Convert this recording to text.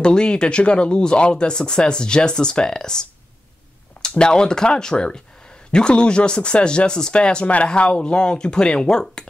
Believe that you're going to lose all of that success just as fast. Now, on the contrary, you can lose your success just as fast no matter how long you put in work.